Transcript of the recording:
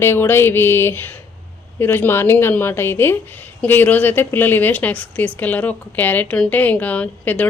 కూడా ఇవి ఈరోజు మార్నింగ్ అనమాట ఇది. ఇంకా ఈరోజు అయితే పిల్లలు ఇవే స్నాక్స్కి తీసుకెళ్లారు. ఒక క్యారెట్ ఉంటే ఇంకా పెద్దోడు.